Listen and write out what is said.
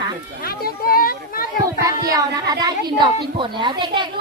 ปลูกแป๊บเดียวนะคะ ได้กินดอกกินผลแล้ว เด็กๆ